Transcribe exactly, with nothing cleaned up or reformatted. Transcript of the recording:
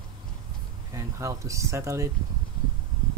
And how to settle it.